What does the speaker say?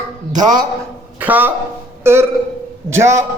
ധ, ഖ, ഇർ, ഝ.